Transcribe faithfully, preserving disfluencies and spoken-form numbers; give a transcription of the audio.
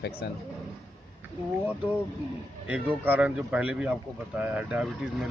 Infection? वो तो एक दो कारण जो पहले भी आपको बताया है, डायबिटीज़ में।